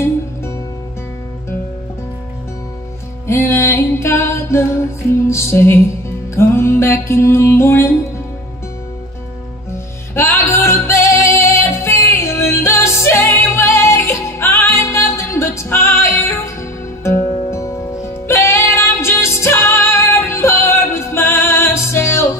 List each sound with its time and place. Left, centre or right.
3.3 s music: left
10.1 s music: left